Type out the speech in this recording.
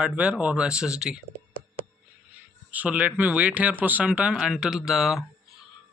Hardware or SSD. So let me wait here for some time until the